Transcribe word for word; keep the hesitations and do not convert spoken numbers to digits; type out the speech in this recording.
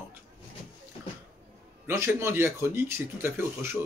L'enchaînement diachronique, c'est tout à fait autre chose.